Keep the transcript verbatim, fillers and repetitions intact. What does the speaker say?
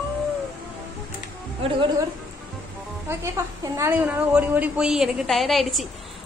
ஓடு ஓடு ஓடு. ஓகேப்பா, என்னால் இவனால ஓடி ஓடி போய் எனக்கு டயர்ட் ஆயிடுச்சு.